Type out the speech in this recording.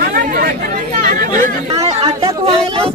अटक व्हायला.